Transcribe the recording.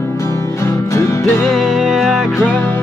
Today I cry.